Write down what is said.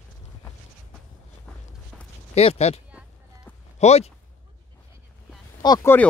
Érted? Hogy? Akkor jó.